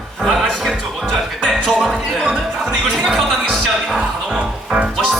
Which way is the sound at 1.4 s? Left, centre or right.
Centre.